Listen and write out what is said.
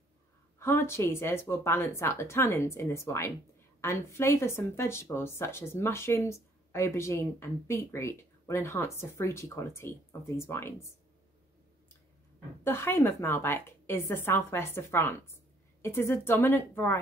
Hard cheeses will balance out the tannins in this wine, and flavoursome vegetables such as mushrooms, aubergine and beetroot will enhance the fruity quality of these wines. The home of Malbec is the southwest of France. It is a dominant variety.